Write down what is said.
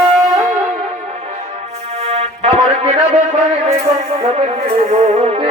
আমার কিনা দোষ হইলে গো লোকের ভিড়ে।